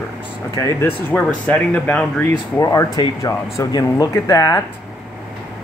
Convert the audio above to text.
Okay, this is where we're setting the boundaries for our tape job. So again, look at that.